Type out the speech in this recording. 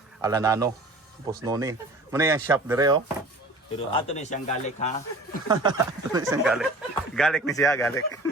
Alanano, Pusnoni. Muna yung shop dire oh. Pero ato ni siyang galik ha. Ito na siyang galik. Galik ni siya, galik.